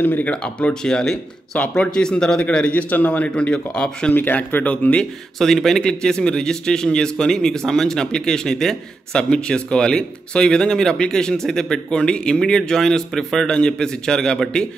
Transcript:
మీరు ఇక్కడ అప్లోడ్ చేయాలి. సో అప్లోడ్ చేసిన తర్వాత ఇక్కడ రిజిస్టర్ now అనేటువంటి ఒక ఆప్షన్ మీకు యాక్టివేట్ అవుతుంది. సో దీనిపైన క్లిక్ చేసి మీరు రిజిస్ట్రేషన్ చేసుకొని మీకు సంబంధించిన అప్లికేషన్ అయితే సబ్మిట్ చేసుకోవాలి. సో ఈ విధంగా మీరు అప్లికేషన్స్ అయితే పెట్టుకోండి. Immediate joiners preferred అని చెప్పేసి ఇచ్చారు కాబట్టి.